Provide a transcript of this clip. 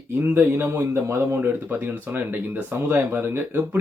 இந்த இனமோ இந்த மதமோ எடுத்து பார்த்தீங்கன்னு சொன்னா இன்றைக்கு இந்த சமுதாயம் பாருங்க எப்படி.